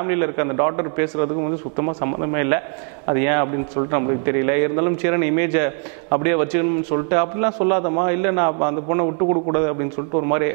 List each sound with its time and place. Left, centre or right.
0.0 s a man's voice: right